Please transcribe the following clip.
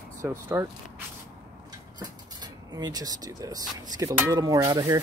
So start. Let me just do this. Let's get a little more out of here.